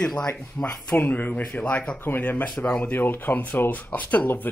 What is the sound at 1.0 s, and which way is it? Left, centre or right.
Speech, left.